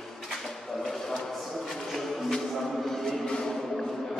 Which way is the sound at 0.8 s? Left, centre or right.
Centre.